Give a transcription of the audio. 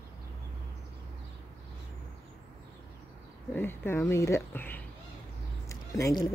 තාම ඉර නැගලා.